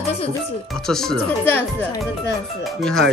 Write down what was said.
这是。哦，这是啊，这真的是，这真的是。因为它。